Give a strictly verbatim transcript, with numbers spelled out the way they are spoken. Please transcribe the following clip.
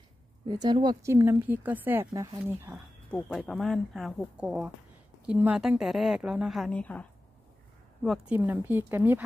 หรือจะลวกจิ้มน้ำพริกก็แซ่บนะคะนี่ค่ะปลูกไปประมาณหาหกกอกินมาตั้งแต่แรกแล้วนะคะนี่ค่ะ ลวกจิ้มน้ำพริกก็มี